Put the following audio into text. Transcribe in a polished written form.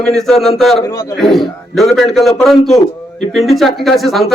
जमिनीचं नंतर डेव्हलपमेंट केलं, परंतु ही पिंडीची हकीकत अशी सांगतात.